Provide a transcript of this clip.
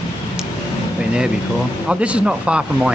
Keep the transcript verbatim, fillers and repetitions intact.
Been there before. Oh, this is not far from my